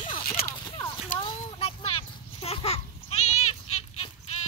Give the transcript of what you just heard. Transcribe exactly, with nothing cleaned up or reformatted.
No, ដាច់បាត់។